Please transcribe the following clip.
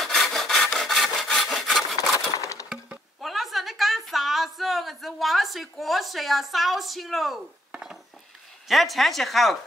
王老师，你干啥子哦？硬是挖水过水啊，扫兴喽！今天天气好。